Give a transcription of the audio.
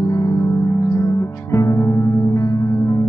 Come true.